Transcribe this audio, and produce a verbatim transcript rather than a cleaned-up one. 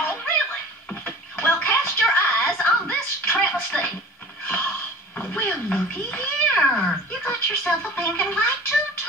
Oh, really? Well, cast your eyes on this travesty. Well, looky here. You got yourself a pink and white tutu.